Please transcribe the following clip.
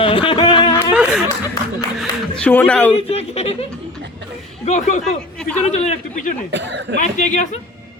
Suman out. গো গো গো, পিছনে চলে যাচ্ছে, পিছনে। মাইক এগিয়ে আসো।